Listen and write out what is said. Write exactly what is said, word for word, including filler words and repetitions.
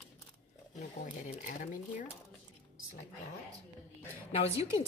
I'm gonna go ahead and add them in here, just like that. Now, as you can